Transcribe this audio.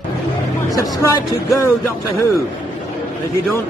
Subscribe to Go Doctor Who. If you don't